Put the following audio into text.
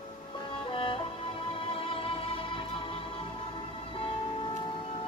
(no speech)